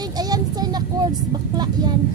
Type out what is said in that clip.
Ayan sir na cords, bakla yan.